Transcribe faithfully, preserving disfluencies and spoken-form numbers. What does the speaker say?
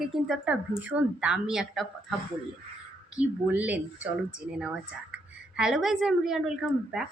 কিন্তু একটা ভীষণ দামি একটা কথা বললেন। কি বললেন চলো জেনে নেওয়া যাক। Hello guys, I'm Riyan, welcome back.